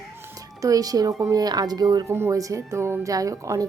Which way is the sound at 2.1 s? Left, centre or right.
Right.